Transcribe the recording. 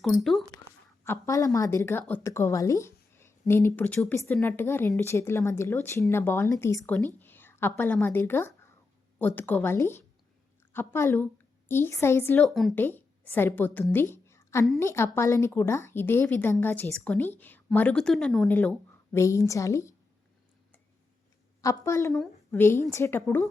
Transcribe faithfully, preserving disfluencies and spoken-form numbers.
కుంటూ అప్పాల మాదిరిగా ఒత్తుకోవాలి. నేను ఇప్పుడు చూపిస్తున్నట్టుగా రెండు చేతుల మధ్యలో చిన్న బాల్ని తీసుకొని అప్పాల మాదిరిగా ఒత్తుకోవాలి. అప్పాలు ఈ సైజులో ఉంటే సరిపోతుంది. అన్ని అప్పాలని కూడా ఇదే విధంగా చేసుకొని మరుగుతున్న నూనెలో వేయించాలి. అప్పాలను వేయించేటప్పుడు.